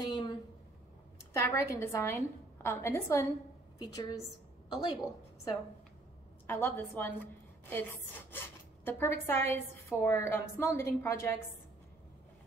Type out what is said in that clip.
Same fabric and design, and this one features a label. So I love this one. It's the perfect size for small knitting projects.